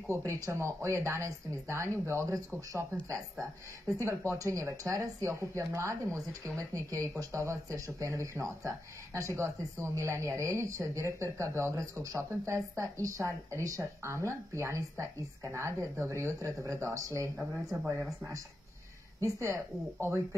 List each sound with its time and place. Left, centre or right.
0.3 s speech: right
19.2 s speech: right